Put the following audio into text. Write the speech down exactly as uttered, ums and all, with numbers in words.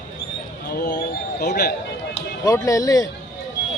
ನಾವು ಕೌಡ್ಲೆ. ಗೌಡ್ಲೆ ಎಲ್ಲಿ?